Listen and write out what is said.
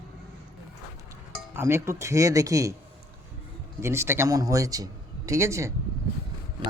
আমি একটু খেয়ে দেখি জিনিসটা কেমন হয়েছে, ঠিক আছে? না।